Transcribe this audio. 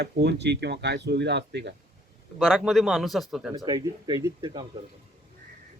फोनची किंवा काय सुविधा असते का? बराकमध्ये माणूस असतो त्यांचा. कैदीत ते काम करतात.